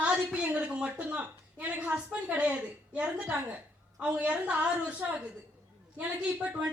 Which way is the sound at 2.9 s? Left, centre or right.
Centre.